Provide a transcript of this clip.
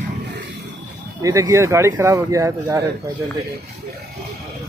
ये देखिए गाड़ी खराब हो गया है तो जा रहे हैं पैदल। देखिए।